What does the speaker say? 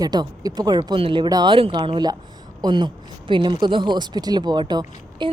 കേട്ടോ, ഇപ്പോൾ കുഴപ്പമൊന്നുമില്ല, ഇവിടെ ആരും കാണൂല ഒന്നും. പിന്നെ നമുക്കൊന്ന് ഹോസ്പിറ്റലിൽ പോകട്ടോ.